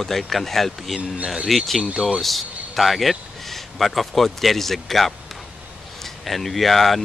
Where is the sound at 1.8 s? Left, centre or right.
Right.